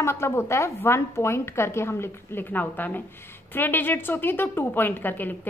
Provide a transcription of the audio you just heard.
मतलब होता है 1 पॉइंट करके हम लिखना होता है हमें। 3 डिजिट्स होती है तो 2 पॉइंट करके लिखते।